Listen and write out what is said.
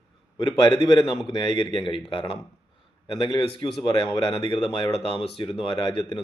ഒരു പരിധിവരെ നമുക്ക് ന്യായീകരിക്കാൻ കഴിയും. കാരണം എന്തെങ്കിലും എക്സ്ക്യൂസ് പറയാം, അവർ അനധികൃതമായി അവിടെ താമസിച്ചിരുന്നു, ആ രാജ്യത്തിന്.